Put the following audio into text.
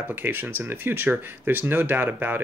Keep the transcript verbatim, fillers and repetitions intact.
Applications in the future, there's no doubt about it.